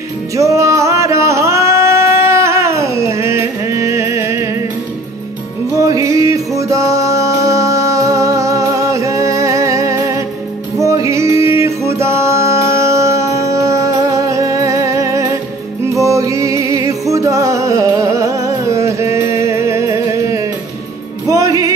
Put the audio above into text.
जो आ रहा है वही खुदा है, वही खुदा है, वही खुदा है, वही।